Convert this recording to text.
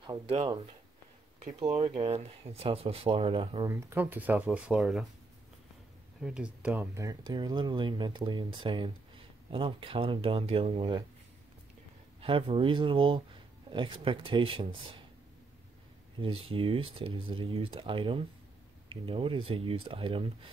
How dumb people are again in Southwest Florida, or come to Southwest Florida. They're just dumb. They're literally mentally insane, and I'm kind of done dealing with it. Have reasonable expectations. It is used. It is a used item. You know it is a used item.